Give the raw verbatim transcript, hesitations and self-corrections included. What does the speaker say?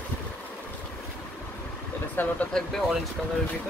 এটা স্যালোয়ারটা থাকবে অরেঞ্জ কালারের ভিতর।